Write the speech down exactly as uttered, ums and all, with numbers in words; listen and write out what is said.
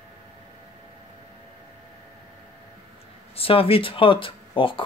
Serve it hot or